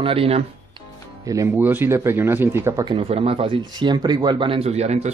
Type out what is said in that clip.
Harina. El embudo sí le pegué una cintica para que no fuera más fácil. Siempre igual van a ensuciar, entonces.